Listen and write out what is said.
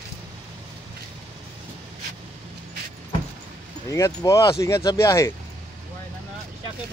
Ingat, boss, ingat sa biyahe.